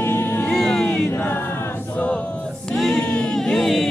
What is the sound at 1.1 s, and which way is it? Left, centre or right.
Choir, left.